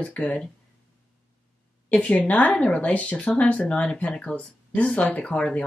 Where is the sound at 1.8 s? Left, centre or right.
Left.